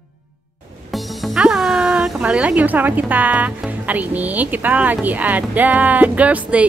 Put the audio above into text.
Halo, kembali lagi bersama kita. Hari ini kita lagi ada Girls Day.